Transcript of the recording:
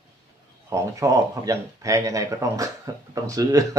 ของชอบครับยังแพงยังไงก็ต้องซื้อ